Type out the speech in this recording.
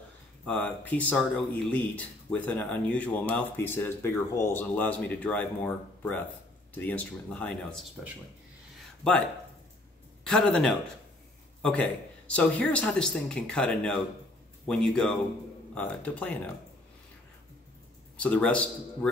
Psardo Elite with an unusual mouthpiece that has bigger holes and allows me to drive more breath to the instrument, in the high notes especially. But cut of the note. Okay, so here's how this thing can cut a note when you go to play a note. So the rest